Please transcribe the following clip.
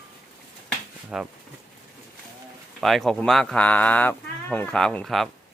ครับ ไปขอบคุณมากครับขอบคุณครับขอบคุณครับ